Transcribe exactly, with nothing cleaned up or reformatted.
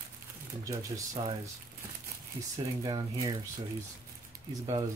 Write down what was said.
You can judge his size. He's sitting down here, so he's he's about as